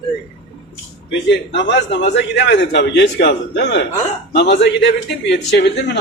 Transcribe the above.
Peki namaza gidemedin tabii. Geç kaldın değil mi? Ha? Namaza gidebildin mi? Yetişebildin mi?